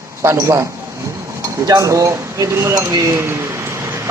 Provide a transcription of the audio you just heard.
Paano ba? Jumbo, pwede mo lang i...